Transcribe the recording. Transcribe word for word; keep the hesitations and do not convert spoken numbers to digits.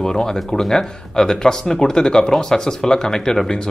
வரும், அதை கொடுங்க. அதை ட்ரஸ்ட்னு கொடுத்ததுக்கப்புறம் சக்ஸஸ்ஃபுல்லாக கனெக்டட் அப்படின்னு.